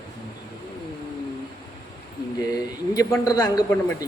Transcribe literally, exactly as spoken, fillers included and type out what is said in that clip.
இங்கே இங்கே பண்ணுறதை அங்கே பண்ண மாட்டீங்க.